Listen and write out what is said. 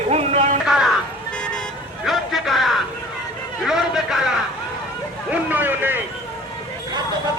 উন্নয়ন কারা লড়ছে, কারা লড়বে, কারা উন্নয়নে?